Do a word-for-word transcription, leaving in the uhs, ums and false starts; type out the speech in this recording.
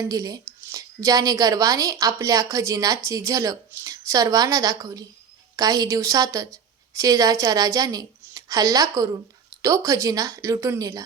दिले, ज्याने गर्वाने आपल्या खजिन्याची झलक सर्वांना दाखवली. काही दिवसातच शेजारच्या राजाने हल्ला करून तो खजिना लुटून नेला.